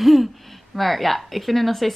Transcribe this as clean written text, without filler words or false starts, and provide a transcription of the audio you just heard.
Maar ja, ik vind hem nog steeds